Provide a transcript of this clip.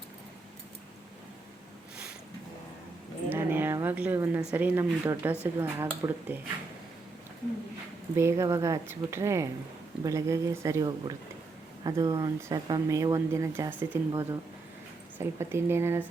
ನಾನು ಯಾವಾಗಲೂ ಒಂದೊಂದು ಸರಿ ನಮ್ಮ ದೊಡ್ಡ ಹಸುಗೆ ಆಗಿಬಿಡುತ್ತೆ. ಬೇಗ ಅವಾಗ ಹಚ್ಬಿಟ್ರೆ ಬೆಳಗ್ಗೆಗೆ ಸರಿ ಹೋಗ್ಬಿಡುತ್ತೆ. ಅದು ಒಂದು ಸ್ವಲ್ಪ ಮೇವು ಒಂದಿನ ಜಾಸ್ತಿ ತಿನ್ಬೋದು, ಸ್ವಲ್ಪ ತಿಂಡಿ ಏನಾರ.